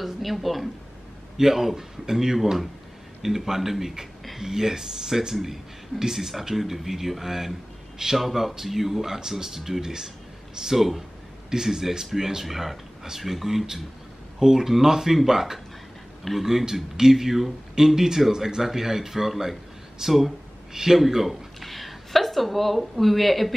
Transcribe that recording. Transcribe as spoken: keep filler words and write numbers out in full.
Was newborn. Yeah, oh, a newborn in the pandemic. Yes, certainly. This is actually the video, and shout out to you who asked us to do this. So this is the experience we had, as we are going to hold nothing back, and we're going to give you in details exactly how it felt like. So here we go. First of all, we were a bit